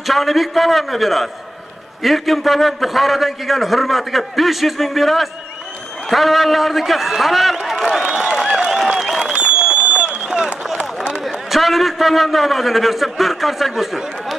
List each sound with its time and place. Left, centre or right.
0.0 s a man's voice: centre
7.8 s crowd: centre
9.2 s a sound: centre
11.2 s a man's voice: centre